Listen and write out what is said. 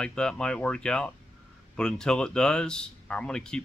Like that might work out. But until it does, I'm going to keep